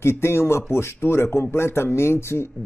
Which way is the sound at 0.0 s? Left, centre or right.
Left.